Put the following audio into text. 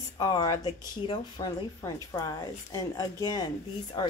These are the keto-friendly French fries. And again, these are